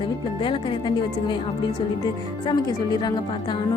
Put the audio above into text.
வீட்டில் வேலைக்காரியை தாண்டி வச்சுக்குவேன் அப்படின்னு சொல்லிட்டு சமைக்க சொல்லிடுறாங்க. பார்த்தா அனு.